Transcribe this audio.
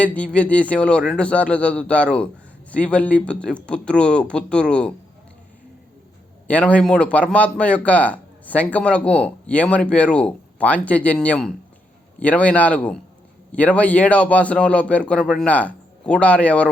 దివ్య దేశంలో రెండుసార్లు చదువుతారు? శ్రీవల్లి పుత్తూరు. 83. పరమాత్మ యొక్క శంఖమునకు ఏమని పేరు? పాంచజన్యం. 24. 27వ పాసురంలో పేర్కొనబడిన కూడారు ఎవరు?